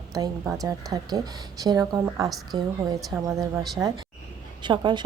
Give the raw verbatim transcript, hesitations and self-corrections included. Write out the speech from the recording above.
সাপ্তাহিক বাজার থাকে, সেরকম আজকেও হয়েছে আমাদের বাসায়। সকাল।